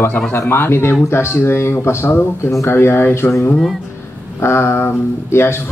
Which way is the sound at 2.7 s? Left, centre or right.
Left.